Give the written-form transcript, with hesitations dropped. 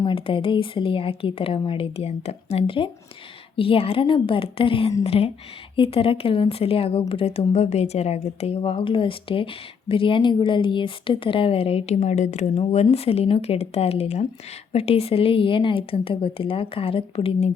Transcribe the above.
ಮಾಡ್ತಾಯಿದ್ದೆ, ಈ ಸಲ ಯಾಕೆ ಈ ಥರ ಮಾಡಿದ್ಯಾ ಅಂತ. ಅಂದರೆ ಯಾರಾನ ಬರ್ತಾರೆ ಅಂದರೆ ಈ ಥರ ಕೆಲವೊಂದು ಸಲ ಆಗೋಗ್ಬಿಟ್ರೆ ತುಂಬ ಬೇಜಾರಾಗುತ್ತೆ. ಯಾವಾಗಲೂ ಅಷ್ಟೇ ಬಿರಿಯಾನಿಗಳಲ್ಲಿ ಎಷ್ಟು ಥರ ವೆರೈಟಿ ಮಾಡಿದ್ರೂ ಒಂದು ಸಲಿನೂ ಕೆಡ್ತಾ ಇರಲಿಲ್ಲ. ಬಟ್ ಈ ಸಲ ಏನಾಯಿತು ಅಂತ ಗೊತ್ತಿಲ್ಲ, ಖಾರದ ಪುಡಿ.